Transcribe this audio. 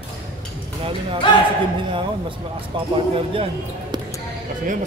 Lalo natin si Kim Hinahon, mas malakas pa partner dyan. Kasi ngayon, mas